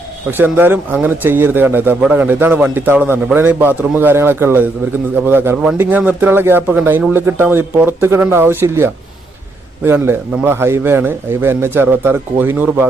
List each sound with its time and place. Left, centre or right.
0.3 s speech: centre